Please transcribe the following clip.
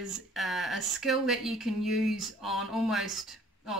Is a skill that you can use on almost,